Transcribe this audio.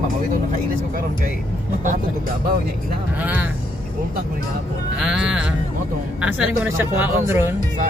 Mao ito nakailis ko karon kay magpahatod og Davao niya ila. Ibultang ko ni gahapon. Mo tong Asa nimo na siya kuwaon ron? Sa